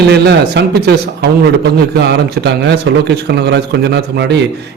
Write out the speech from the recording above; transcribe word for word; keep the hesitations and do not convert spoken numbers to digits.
நிலையில் Sun pictures அவங்களோட பங்குக்கு ஆரம்பிச்சிட்டாங்க. ஸோ லோகேஷ் கனகராஜ் கொஞ்ச நேரத்துக்கு முன்னாடி.